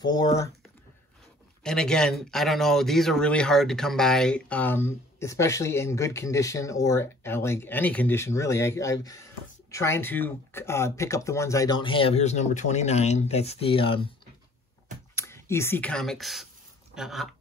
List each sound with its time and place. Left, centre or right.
0.0 s speech: centre
1.6 s speech: centre
15.1 s speech: centre